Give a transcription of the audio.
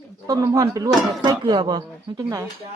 ต้มน้ำร้อนไปลวกใส่เกลือบ่มันจังได